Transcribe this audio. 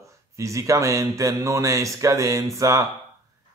Fisicamente non è in scadenza.